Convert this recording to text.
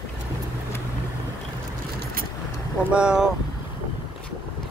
Well, now.